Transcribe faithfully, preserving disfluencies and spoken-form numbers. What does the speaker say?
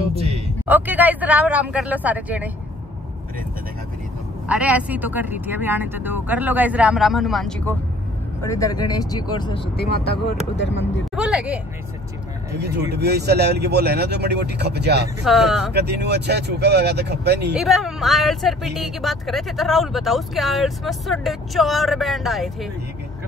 Okay guys, Ram Ram कर लो सारे जने। अरे देखा करी तो। अरे ऐसे ही तो कर रही थी, अभी आने तो दो। कर लो गाइस राम राम हनुमान जी को और इधर गणेश जी को और सरस्वती माता को और उधर मंदिर। बोलेगे नहीं सच्ची में, क्योंकि झूठ भी इस लेवल की बोले है ना तो बड़ी मोटी खप जा। हाँ। कती नु अच्छा छुका होगा तो खपे नहीं। एक बार हम आईएल्ट्स और पीटीई की बात कर रहे थे तो राहुल बताओ उसके आईएल्ट्स में साढ़े चार बैंड आए थे। ठीक है।